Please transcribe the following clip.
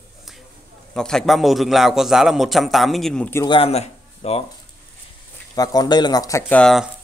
Ngọc thạch ba màu rừng Lào có giá là 180.000 1 kg này. Đó. Và còn đây là ngọc thạch.